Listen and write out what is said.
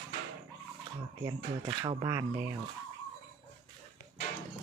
ก็เตรียมตัวจะเข้าบ้านแล้ว